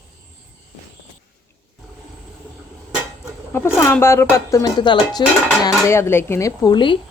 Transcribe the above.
അപ്പോൾ സാമ്പാർ 10 മിനിറ്റ് തിളച്ചു. ഞാൻ ദേ അതിലേക്കിനി പുളി